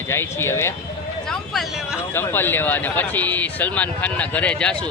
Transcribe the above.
જાય છીએ હવે ચંપલ લેવા. ચંપલ લેવા અને પછી સલમાન ખાનના ઘરે જાશું.